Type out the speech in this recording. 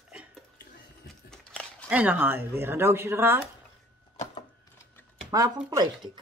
En dan haal je weer een doosje eruit. Maar van plastic.